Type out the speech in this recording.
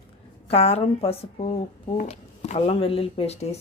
కారం, పసుపు, ఉప్పు, అల్లం వెల్లుల్లి పేస్ట్ వేసి.